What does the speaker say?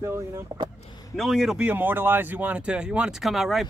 Still, you know, knowing it'll be immortalized, you want it to come out right.